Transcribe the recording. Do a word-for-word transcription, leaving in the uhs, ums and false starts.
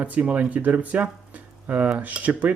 Ці маленькі деревця щепити.